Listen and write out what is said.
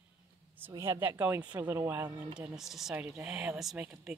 So we had that going for a little while, and then Dennis decided, hey, let's make a big